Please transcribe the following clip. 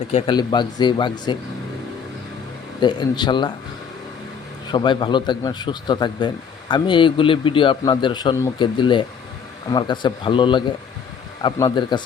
থেকে খালি বাগছে বাগছে। তো ইনশাল্লাহ সবাই ভালো থাকবেন, সুস্থ থাকবেন। আমি এইগুলি ভিডিও আপনাদের সম্মুখে দিলে আমার কাছে ভালো লাগে, আপনাদের কাছে।